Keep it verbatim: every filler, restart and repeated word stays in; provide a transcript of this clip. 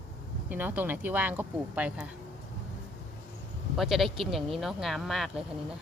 นี่เนาะตรงไหนที่ว่างก็ปลูกไปค่ะ ก็จะได้กินอย่างนี้เนาะงามมากเลยค่ะนี่นะ